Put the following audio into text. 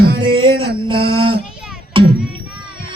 நானே நன்னா.